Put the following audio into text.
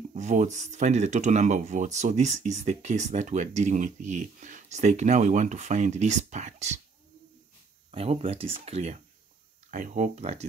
Votes, find the total number of votes. So this is the case that we are dealing with here. It's like now we want to find this part. I hope that is clear. I hope that is.